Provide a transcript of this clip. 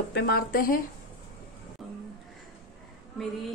गप्पे मारते हैं। मेरी।